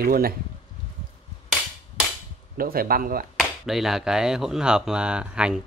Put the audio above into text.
Luôn này, đỡ phải băm các bạn. Đây là cái hỗn hợp mà hành.